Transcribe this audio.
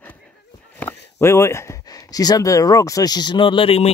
Wait, wait. She's under the rock, so she's not letting me.